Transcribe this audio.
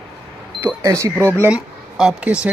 तो ऐसी प्रॉब्लम आपके सेट।